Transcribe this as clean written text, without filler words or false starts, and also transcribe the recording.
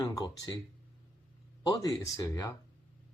것이 어디 있으랴?